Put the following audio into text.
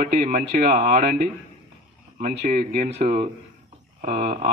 కాబట్టి మంచిగా ఆడండి, మంచి గేమ్స్.